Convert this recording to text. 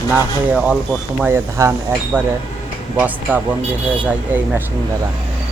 না হয়ে অল্প সময়ে ধান একবারে বস্তা বন্দি হয়ে যায় এই মেশিন দ্বারা।